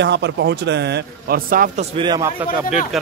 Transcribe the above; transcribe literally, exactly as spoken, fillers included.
यहाँ पर पहुंच रहे हैं और साफ तस्वीरें हम आप तक अपडेट कर।